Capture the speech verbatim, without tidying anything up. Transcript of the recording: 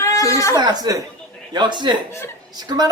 즐깁시다 같이. 역시 십구만.